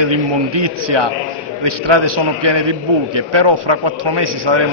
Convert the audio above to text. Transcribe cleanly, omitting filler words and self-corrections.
L'immondizia, le strade sono piene di buchi, però fra 4 mesi saremo